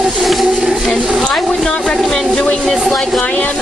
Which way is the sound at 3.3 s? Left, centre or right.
Left.